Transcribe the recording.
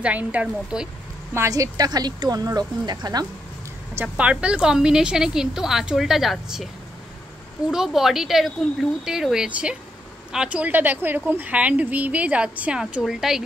ডিজাইনটার মতোই, মাঝেরটা খালি একটু অন্যরকম দেখালাম। আচ্ছা, পার্পল কম্বিনেশনে কিন্তু আঁচলটা যাচ্ছে, পুরো বডিটা এরকম ব্লুতে রয়েছে। আঁচলটা দেখো এরকম হ্যান্ড উইভে যাচ্ছে আঁচলটা।